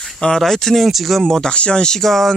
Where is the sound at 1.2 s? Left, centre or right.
Centre.